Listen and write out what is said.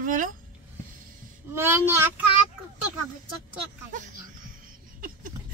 बोलो। मैंने आखा कुत्ते का बच्चा क्या करेगा?